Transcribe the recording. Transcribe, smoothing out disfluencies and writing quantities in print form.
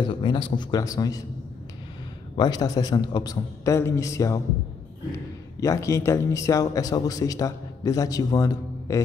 Vem nas configurações, vai estar acessando a opção tela inicial. E aqui em tela inicial é só você estar desativando.